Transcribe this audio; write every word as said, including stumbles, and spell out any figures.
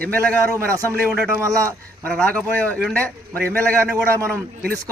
MLA గారు మరి assembly ఉండటం వల్ల మరి రాకపోయి ఉండే. మరి ఎమ్మెల్యే గారిని కూడా మనం పిలుచుకో.